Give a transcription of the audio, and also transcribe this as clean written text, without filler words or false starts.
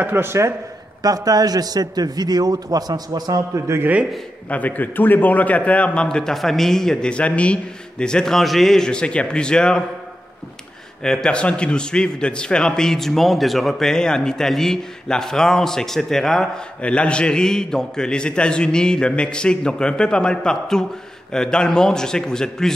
Clochette. Partage cette vidéo 360 degrés avec tous les bons locataires, membres de ta famille, des amis, des étrangers. Je sais qu'il y a plusieurs personnes qui nous suivent de différents pays du monde, des Européens, en Italie, la France, etc., l'Algérie, donc les États-Unis, le Mexique, donc un peu pas mal partout dans le monde. Je sais que vous êtes plusieurs.